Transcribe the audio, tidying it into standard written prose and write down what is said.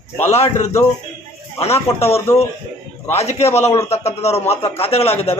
ಬಲಾಢ್ಯರದ್ದು, ಹಣ ಕೊಟ್ಟವರದ್ದು, ರಾಜಕೀಯ ಬಲಗಳಿರ್ತಕ್ಕಂಥದ್ದವರು ಮಾತ್ರ ಖಾತೆಗಳಾಗಿದ್ದಾವೆ.